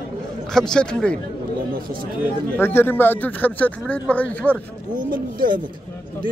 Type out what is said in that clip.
5 ملايين. والله ما خصك فيها. قال لي ما عندوش 5 ملايين ما غيجبرش. ومن دابك.